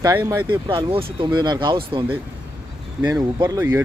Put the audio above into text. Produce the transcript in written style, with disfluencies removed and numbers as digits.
Time అయితే ఇప్పుడు almost 9:30 కావస్తుంది. నేను ఉబర్లో 7